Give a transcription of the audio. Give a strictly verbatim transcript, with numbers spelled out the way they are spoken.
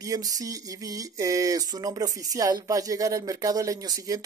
D M C E V, eh, su nombre oficial, va a llegar al mercado el año siguiente.